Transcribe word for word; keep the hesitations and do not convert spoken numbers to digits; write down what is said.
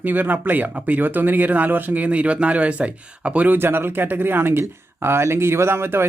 അഗ്നിവീറിന് apply ചെയ്യാം. അപ്പോൾ ഇരുപത്തൊന്നിന് കയറി നാല് വർഷം കഴിയുന്ന ഇരുപത്തിനാല് വയസ്സായി. അപ്പോൾ ഒരു ജനറൽ കാറ്റഗറി ആണെങ്കിൽ, അല്ലെങ്കിൽ ഇരുപതാമത്തെ.